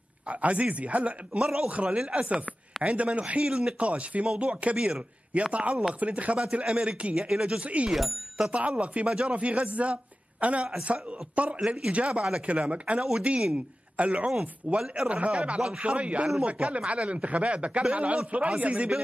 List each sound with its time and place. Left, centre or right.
0.3 s speech: right
1.4 s speech: centre
1.7 s speech: right
3.4 s speech: centre
3.8 s speech: right
7.9 s speech: centre
8.5 s speech: right
11.6 s speech: centre
11.9 s speech: right